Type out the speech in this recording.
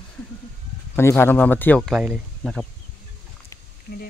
วันนี้พาน้องมาเที่ยวไกลเลยนะครับ ไม่ได้